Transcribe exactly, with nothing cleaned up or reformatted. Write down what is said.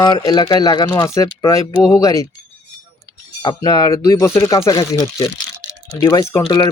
এলাকায় লাগানো আছে প্রায় বহু গাড়ি, আপনার দুই বছরের কাছাকাছি হচ্ছে। Device controller.